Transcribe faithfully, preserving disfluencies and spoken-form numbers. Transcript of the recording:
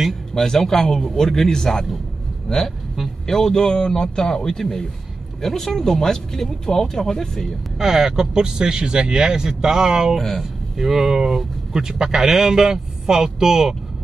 Mas é um carro organizado, né? Hum. Eu dou nota oito e meio. Eu não só não dou mais porque ele é muito alto e a roda é feia. É, por ser X R S e tal, É. eu curti pra caramba. Faltou.